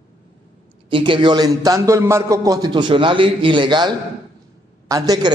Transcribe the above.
Y que violentando el marco constitucional y legal han decretado.